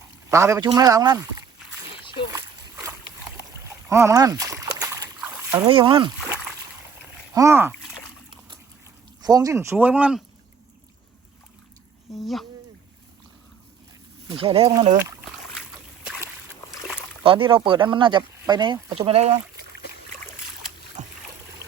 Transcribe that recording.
ปลาไปประชุมแล้วเหรอมันนั่น ฮ่อมันนั่น อะไรอย่างนั้น ฮ่อ ฟองสิ้นสวยมันนั่น ยะ ไม่ใช่แล้วมันนั่นเออ ตอนที่เราเปิดนั้นมันน่าจะไปไหนประชุมไปแล้วใช่ไหม?